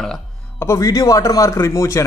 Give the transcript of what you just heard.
അപ്പോൾ video watermark remove ചെയ്യാൻ.